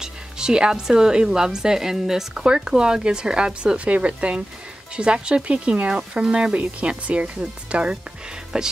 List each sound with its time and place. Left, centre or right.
0.0 s a woman's voice: centre